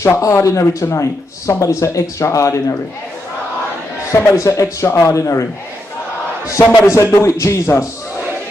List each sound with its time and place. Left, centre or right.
0.2 s speech: left
4.1 s speech: left
6.6 s a man's voice: left
6.9 s speech: left